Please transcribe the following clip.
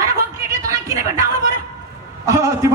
गएको केटीले तँलाई किन भेट्न आउनु पर्यो? त्यो।